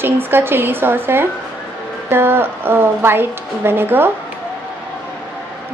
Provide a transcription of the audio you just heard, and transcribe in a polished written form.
Ching's का chilli sauce है, the white vinegar.